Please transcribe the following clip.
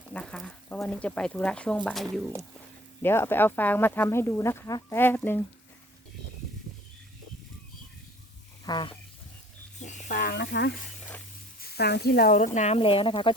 นะคะ เพราะวันนี้จะไปธุระช่วงบ่ายอยู่ เดี๋ยวเอาไปเอาฟางมาทำให้ดูนะคะ แป๊บหนึ่ง ค่ะ ฟางนะคะ ฟางที่เรารดน้ำแล้วนะคะ ก็